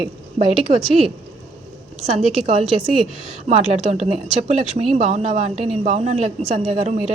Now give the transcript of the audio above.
బయటికి వచ్చి సంధ్యకి కాల్ చేసి మాట్లాడుతూ ఉంటుంది. చెప్పు లక్ష్మి, బాగున్నావా అంటే, నేను బాగున్నాను సంధ్య గారు, మీరు.